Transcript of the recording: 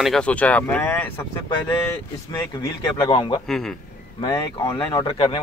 का सोचा है आपने? मैं सबसे पहले इसमें एक व्हील कैप लगवाऊंगा। मैं एक ऑनलाइन ऑर्डर करने।